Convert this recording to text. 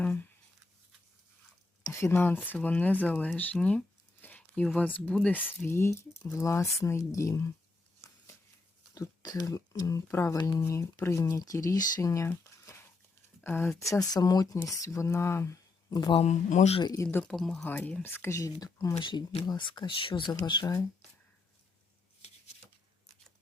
Фінансово незалежні, і у вас буде свій власний дім. Тут правильні прийняті рішення. Ця самотність, вона вам може і допомагає. Скажіть, допоможіть, будь ласка, що заважає?